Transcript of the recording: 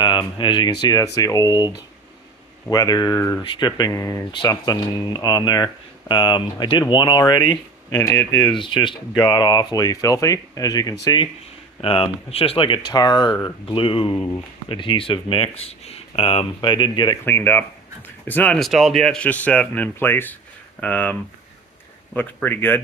As you can see, that's the old weather stripping something on there. I did one already, and it is just god awfully filthy, as you can see. It's just like a tar or glue adhesive mix, but I did get it cleaned up. It's not installed yet, it's just set and in place. Looks pretty good.